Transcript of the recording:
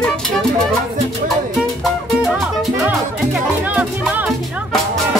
No se puede. No, no, es que aquí no, aquí no, aquí no.